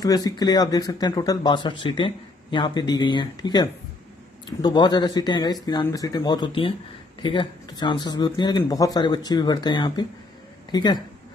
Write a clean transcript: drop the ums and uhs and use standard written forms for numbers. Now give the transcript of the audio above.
Basic के लिए आप देख सकते हैं टोटल 62 सीटें यहाँ पे दी गई हैं, ठीक है। तो बहुत ज़्यादा सीटें हैं गाइस, 93 सीटें बहुत होती हैं, ठीक है। तो चांसेस भी होती हैं, लेकिन बहुत सारे बच्चे भी भरते हैं यहाँ पे, ठीक है।